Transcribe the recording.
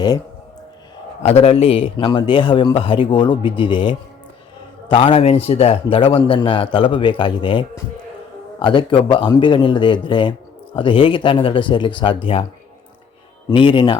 ಅದರಲ್ಲಿ ನಮ್ಮ ದೇಹವೆಂಬ ಹರಿಗೋಲು ಬಿದ್ದಿದೆ. ತಾಣವೆನಿಸಿದ ದಡವೊಂದನ್ನು ತಲುಪಬೇಕಾಗಿದೆ. ಅದಕ್ಕೆ ಒಬ್ಬ ಅಂಬಿಗನಿಲ್ಲದೆ ಇದ್ದರೆ ಅದು ಹೇಗೆ ತಾನೇ ದಡ ಸೇರಲಿಕ್ಕೆ ಸಾಧ್ಯ? ನೀರಿನ.